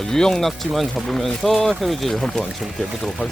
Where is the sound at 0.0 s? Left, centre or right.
Centre.